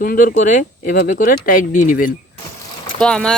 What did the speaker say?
সুন্দর করে এভাবে করে টাইট দিয়ে নেবেন। তো আমার।